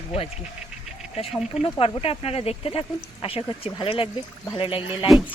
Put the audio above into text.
আজকে। তা সম্পূর্ণ পর্বটা আপনারা দেখতে থাকুন, আশা করছি ভালো লাগবে। ভালো লাগলে লাইক।